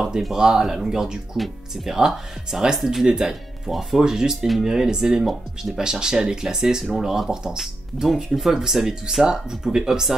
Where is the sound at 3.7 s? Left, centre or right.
Centre.